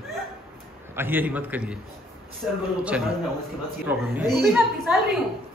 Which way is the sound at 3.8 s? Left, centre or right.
Centre.